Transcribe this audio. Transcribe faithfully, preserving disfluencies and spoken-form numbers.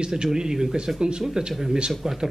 Vista giuridico in questa consulta ci abbiamo messo quattro.